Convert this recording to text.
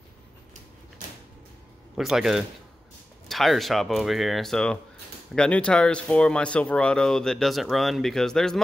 Looks like a tire shop over here. So I got new tires for my Silverado that doesn't run because there's the